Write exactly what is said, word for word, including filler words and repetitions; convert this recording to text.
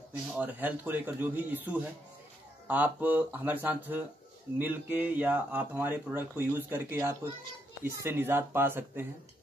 और हेल्थ को लेकर जो भी इशू है, आप हमारे साथ मिल के या आप हमारे प्रोडक्ट को यूज़ करके आप इससे निजात पा सकते हैं।